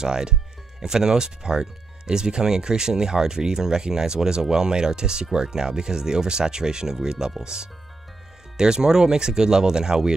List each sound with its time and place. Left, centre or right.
0.0 s speech: right